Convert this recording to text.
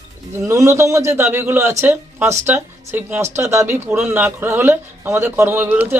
ন্যূনতম যে দাবিগুলো আছে 5টা, সেই 5টা দাবি পূরণ না করা হলে আমাদের কর্মবিরতি।